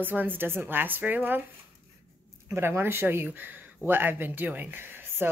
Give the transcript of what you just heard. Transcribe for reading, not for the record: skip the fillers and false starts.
Ones doesn't last very long, but I want to show you what I've been doing. So.